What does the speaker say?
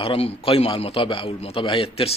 الأهرام قايمة على المطابع، أو المطابع هي الترس.